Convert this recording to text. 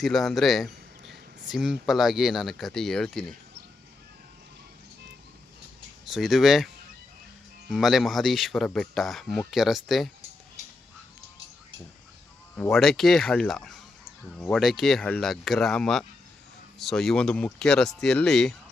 ಗೊತ್ತಿಲ್ಲ ಅಂದರೆ ಸಿಂಪಲಾಗಿ ನಾನು ಕತೆ ಹೇಳ್ತೀನಿ. ಸೊ ಇದುವೇ ಮಲೆ ಮಹದೇಶ್ವರ ಬೆಟ್ಟ ಮುಖ್ಯ ರಸ್ತೆ, ವಡಕೆ ಹಳ್ಳ ಗ್ರಾಮ. ಸೊ ಈ ಒಂದು ಮುಖ್ಯ ರಸ್ತೆಯಲ್ಲಿ.